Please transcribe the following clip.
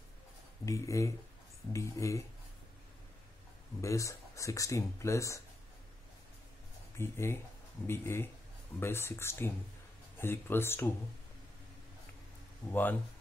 DA DA base 16 plus BA BA base 16 is equals to 1.